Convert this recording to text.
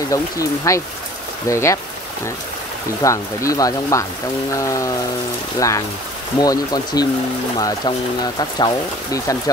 Giống chim hay về ghép. Đấy. Thỉnh thoảng phải đi vào trong bản, trong làng mua những con chim mà trong các cháu đi chăn trâu.